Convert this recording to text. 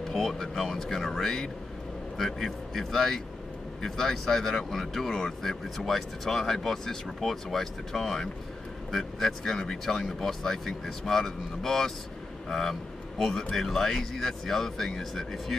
Report that no one's going to read. That if they say they don't want to do it, or if it's a waste of time, hey boss, this report's a waste of time, that's going to be telling the boss they think they're smarter than the boss, or that they're lazy. That's the other thing, is that if you